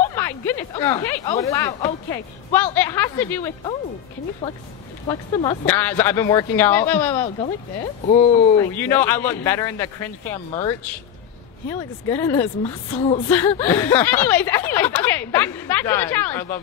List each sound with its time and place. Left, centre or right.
0.1 s a woman's voice: centre
5.0 s a woman's voice: centre
8.1 s speech: centre
8.7 s a woman's voice: centre